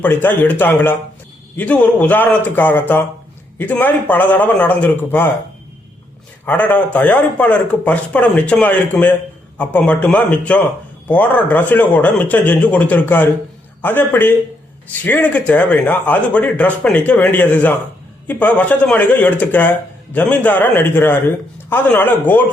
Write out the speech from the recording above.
இப்படித்தான் எடுத்தாங்களா? இது ஒரு உதாரணத்துக்காகத்தான். இது மாதிரி பல தடவை நடந்திருக்குப்பா. அடடா, தயாரிப்பாளருக்கு பர்ஸ் பணம் மிச்சமாக இருக்குமே. அப்போ மட்டுமா மிச்சம்? போடுற ட்ரெஸ்ஸில் கூட மிச்சம் செஞ்சு கொடுத்துருக்காரு. அது எப்படி? சீனுக்கு தேவைன்னா அதுபடி ட்ரெஸ் பண்ணிக்க வேண்டியது தான். இப்போ வசந்த மாளிகை எடுத்துக்க, ஜமீன்தாரா நடிக்கிறாரு. அதனால கோட்.